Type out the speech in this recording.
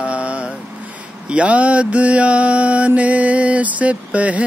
याद आने से पहले।